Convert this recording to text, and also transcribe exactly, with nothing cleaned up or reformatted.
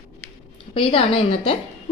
അപ്പോൾ ഇതാണ് ഇന്നത്തെ.